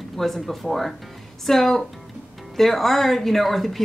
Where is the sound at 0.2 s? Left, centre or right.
Centre.